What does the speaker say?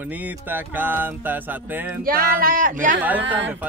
Bonita, canta, es atenta. Ya. Me falta.